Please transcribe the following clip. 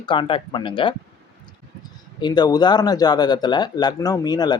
Contact பண்ணுங்கள். இந்த உதாரண ஜாதகத்தில் லக்னம் மீன.